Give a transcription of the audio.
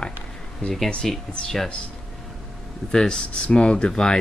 As you can see, it's just this small device.